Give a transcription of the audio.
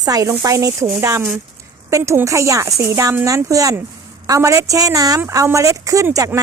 ใส่ลงไปในถุงดำเป็นถุงขยะสีดำนั่นเพื่อน เอาเมล็ดแช่น้ำเอาเมล็ดขึ้นจาก